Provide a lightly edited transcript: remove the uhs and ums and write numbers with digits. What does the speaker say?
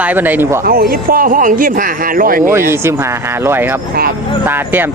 ลายปานใดนี่พ่อ เอาอีพ่อห้อง25 500 โอ้ย25 500ครับ ครับ ตาแต้ม